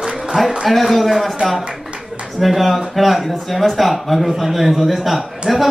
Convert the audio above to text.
はい、ありがとうございました。品川からいらっしゃいましたマグロさんの演奏でした。皆様。